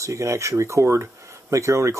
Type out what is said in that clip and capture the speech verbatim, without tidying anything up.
So you can actually record, make your own recording.